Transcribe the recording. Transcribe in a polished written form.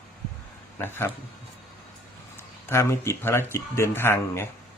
นะครับ ถ้าไม่ติดภารกิจเดินทางไง